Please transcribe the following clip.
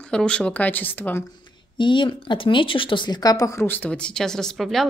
Хорошего качества. И отмечу, что слегка похрустывает. Сейчас расправляла.